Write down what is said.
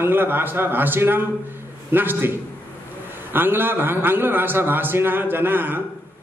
आङ्ग्लभाषाभाषिणां नास्ति। आङ्ग्लभाषाभाषिणः जनाः।